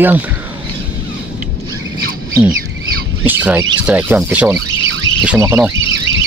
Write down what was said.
Yang. Strike, strike yun, pison. Pison ako no.